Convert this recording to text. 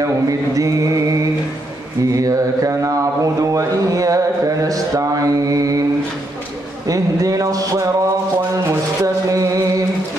يوم الدين. إياك نعبد وإياك نستعين. اهدنا الصراط المستقيم.